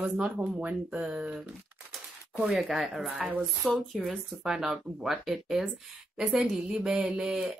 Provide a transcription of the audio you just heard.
Was not home when the courier guy arrived. I was so curious to find out what it is. Besendilibele.